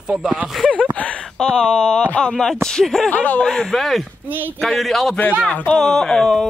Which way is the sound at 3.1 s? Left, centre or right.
Left.